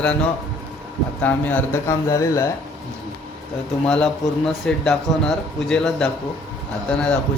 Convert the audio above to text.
मित्रांनो, आता आम्ही अर्ध काम झालेलं आहे, तर तुम्हाला पूर्ण सेट दाखवणार. पूजेलाच दाखवू, आता नाही दाखवू.